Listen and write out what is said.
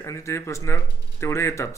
आणि ते प्रश्न तेवढे येतात.